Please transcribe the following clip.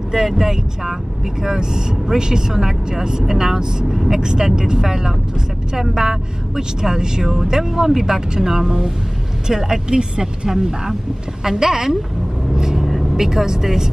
The data, because Rishi Sunak just announced extended furlough to September, which tells you that we won't be back to normal till at least September. And then, because this